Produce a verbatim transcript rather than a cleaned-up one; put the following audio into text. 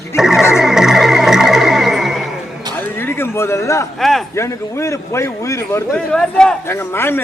அது இடிக்கும் போதெல்லாம் எனக்கு உயிர் போய் உயிர் வருது. உயிர் வருது. எங்க மாமி.